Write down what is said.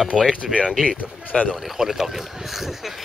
הפרויקט באנגלית, אבל בסדר, אני יכול לתרגם.